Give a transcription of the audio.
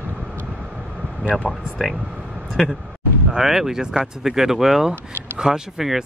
Mailbox thing. Alright, we just got to the Goodwill. Cross your fingers.